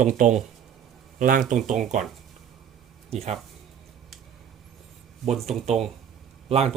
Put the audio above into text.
ตรงๆ ล่างตรงๆก่อน นี่ครับ บนตรงๆ ล่าง